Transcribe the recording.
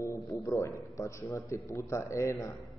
u brojnik, pa ću imati puta e na